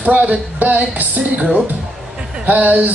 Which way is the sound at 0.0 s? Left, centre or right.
Right.